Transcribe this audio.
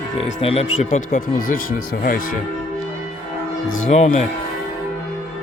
To jest najlepszy podkład muzyczny, słuchajcie. Dzwony.